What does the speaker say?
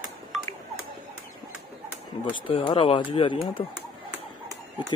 बस तो यार आवाज भी आ रही है तो।